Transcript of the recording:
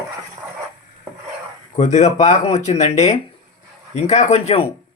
కొద్దిగా పాకం వచ్చిందండి. ఇంకా కొంచెం.